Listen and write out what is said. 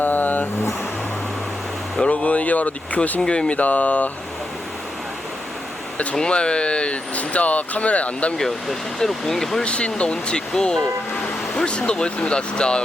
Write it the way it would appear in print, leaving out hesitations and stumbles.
여러분, 이게 바로 니쿄 신교입니다. 정말 진짜 카메라에 안 담겨요. 진짜 실제로 보는 게 훨씬 더 운치 있고 훨씬 더 멋있습니다, 진짜.